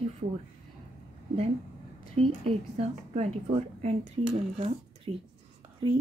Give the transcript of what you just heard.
4. Then 3 8s are 24 and 3 1s are 3. 3.